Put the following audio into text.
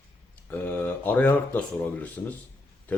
Arayarak da sorabilirsiniz.